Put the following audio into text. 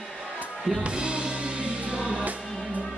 Ja.